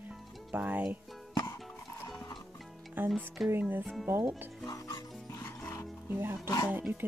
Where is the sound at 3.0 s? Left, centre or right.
Right.